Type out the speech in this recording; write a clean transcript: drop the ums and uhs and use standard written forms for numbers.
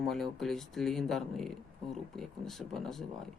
Нормальний вокаліст легендарної групи, як вони себе називають.